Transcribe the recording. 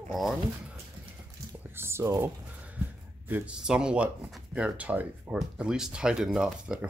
On, like so. It's somewhat airtight, or at least tight enough that it